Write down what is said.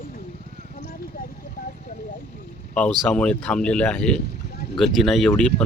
पावसामुळे थांबलेले आहे, गती नाही एवढी पण.